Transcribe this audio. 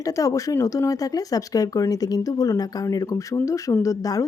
এটাতে অবশ্যই নতুন হয়ে থাকলে সাবস্ক্রাইব করে নিতে কিন্তু ভুলো না, কারণ এরকম সুন্দর সুন্দর দারুণ।